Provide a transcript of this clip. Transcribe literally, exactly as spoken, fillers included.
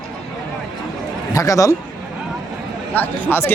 ঢাকা দল আজকে।